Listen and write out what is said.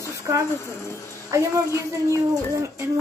Subscribers than me. I get more views than you in.